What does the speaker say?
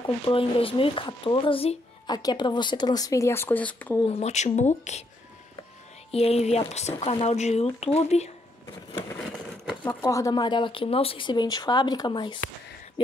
Comprou em 2014. Aqui é para você transferir as coisas pro notebook e enviar pro seu canal de YouTube. Uma corda amarela aqui, não sei se vem de fábrica, mas.